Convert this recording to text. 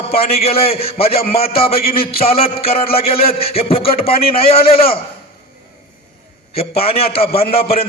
पाणी गेलंय. माझ्या माता भगिनी चालत कराडला गेलेत. हे फुकट पाणी नाही आलेलं. हे पाणी आता बांधापर्यंत.